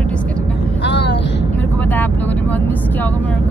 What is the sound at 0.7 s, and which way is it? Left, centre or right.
Vehicle, left.